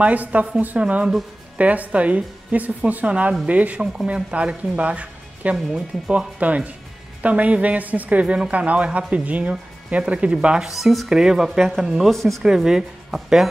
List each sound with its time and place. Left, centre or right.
0.0 s speech: right
5.7 s speech: centre
6.1 s speech: right
10.7 s speech: centre
12.1 s speech: centre
12.4 s speech: centre